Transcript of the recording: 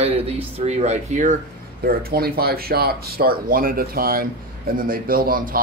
These three right here, there are 25 shots, start one at a time, and then they build on top.